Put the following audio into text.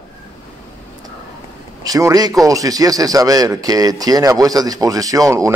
Si un riko os iziese saver ke tiene a vuestra dispozision una